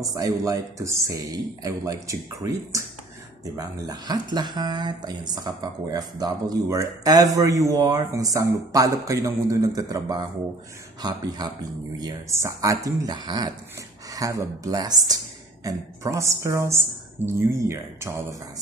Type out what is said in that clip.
I would like to say, I would like to greet, di ba, ang lahat-lahat, ayan, sa kapwa ko OFW, wherever you are, kung saan lupalop kayo ng mundo nagtatrabaho, happy, happy New Year sa ating lahat. Have a blessed and prosperous New Year to all of us.